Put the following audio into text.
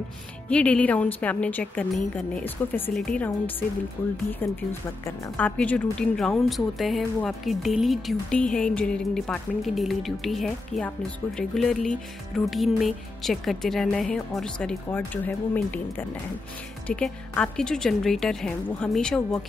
ये daily rounds में आपने चेक करने ही करने हैं। इसको फैसिलिटी राउंड से बिल्कुल भी कंफ्यूज मत करना। आपके जो रूटीन राउंड्स होते हैं वो आपकी डेली ड्यूटी है, इंजीनियरिंग डिपार्टमेंट की डेली ड्यूटी है कि आपने उसको रेगुलरली रूटीन में चेक करते रहना है और उसका रिकॉर्ड जो है वो मेंटेन करना है, ठीक है। आपके जो जनरेटर हैं वो हमेशा वर्किंग।